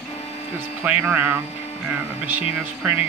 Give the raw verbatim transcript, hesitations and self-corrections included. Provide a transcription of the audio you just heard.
Just playing around, and the machine is printing.